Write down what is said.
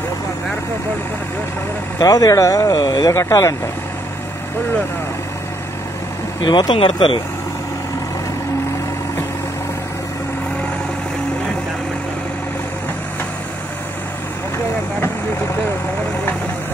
తర్వాత ఇక్కడ ఏదో కట్టాలంట, ఇది మొత్తం కడతారు.